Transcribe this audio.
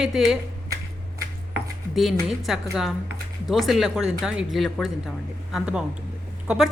అయితే దీన్ని చక్కగా దోశల్లో కూడా తింటాం, ఇడ్లీలో కూడా తింటామండి, అంత బాగుంటుంది. కొబ్బరి.